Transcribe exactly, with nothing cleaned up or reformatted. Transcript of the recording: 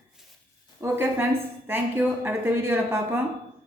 Okay friends, thank you. அடுத்த வீடியோவில் பார்ப்போம்.